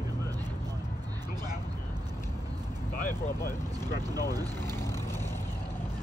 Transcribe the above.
Buy it for a month. Subscribe $10.